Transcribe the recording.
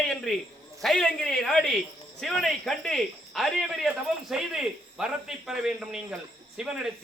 என்று கைலங்கிரியை நாடி சிவனை கண்டு அரிய பெரிய தவம் செய்து வரத்தை பெற வேண்டும். நீங்கள் சிவனிடத்தில்.